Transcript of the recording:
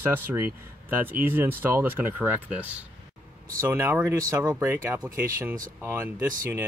Accessory that's easy to install that's going to correct this. So now we're going to do several brake applications on this unit.